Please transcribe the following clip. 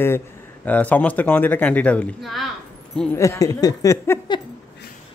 ସମସ୍ତେ କହନ୍ତି ଏଇଟା କ୍ୟାଣ୍ଡିଟା ବୋଲି। ନା।